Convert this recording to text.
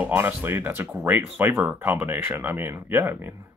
Honestly, that's a great flavor combination. I mean, yeah, I mean,